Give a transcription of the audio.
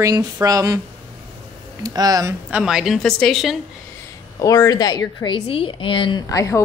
From a mite infestation, or that you're crazy, and I hope.